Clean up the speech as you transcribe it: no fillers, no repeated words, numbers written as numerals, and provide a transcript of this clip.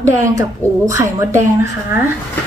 แดงกับอูไข่มดแดงนะคะ